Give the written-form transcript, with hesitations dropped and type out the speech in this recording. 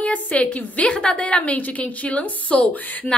Reconhecer que verdadeiramente quem te lançou na